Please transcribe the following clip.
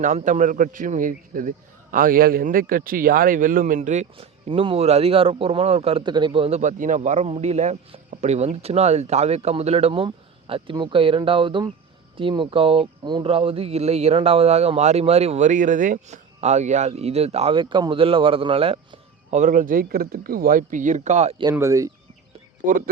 நாம் தமிழர் கட்சியும் இருக்கிறது. ஆகையால் எந்த கட்சி யாரை வெல்லும் என்று இன்னும் ஒரு அதிகாரப்பூர்வமான ஒரு கருத்து கணிப்பு வந்து பார்த்திங்கன்னா வர முடியல. அப்படி வந்துச்சுன்னா அதில் தவெக முதலிடமும், அதிமுக இரண்டாவதும், திமுக மூன்றாவது இல்லை இரண்டாவதாக மாறி மாறி வருகிறது. ஆகையால் இதில் தவெக முதல்ல வர்றதுனால அவர்கள் ஜெயிக்கிறதுக்கு வாய்ப்பு இருக்கா என்பதை பொறுத்து.